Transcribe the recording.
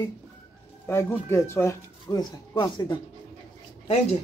You are a good girl, so go inside. Go and sit down. Angel.